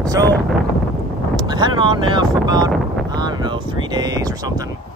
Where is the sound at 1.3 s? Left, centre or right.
Centre.